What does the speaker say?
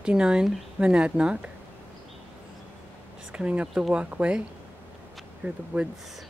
59 Monadnock. Just coming up the walkway. Here are the woods.